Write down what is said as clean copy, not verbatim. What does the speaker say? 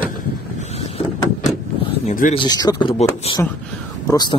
Нет, дверь здесь четко работает, все. Просто.